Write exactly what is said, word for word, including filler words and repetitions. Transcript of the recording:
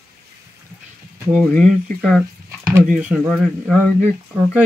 På vinska. Og de som bare, ja, ok.